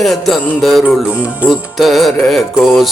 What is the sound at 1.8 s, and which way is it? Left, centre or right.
Music, centre.